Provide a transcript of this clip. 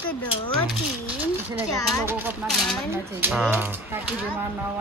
2 3 इसलिए कहते हैं लोगों को अपना ध्यान रखना चाहिए ताकि बीमार ना हो।